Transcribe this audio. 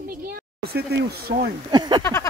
Você tem um sonho.